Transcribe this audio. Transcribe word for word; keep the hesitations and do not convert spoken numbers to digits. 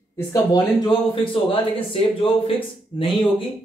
इसका वॉल्यूम जो है वो फिक्स होगा लेकिन शेप जो है वो फिक्स नहीं होगी।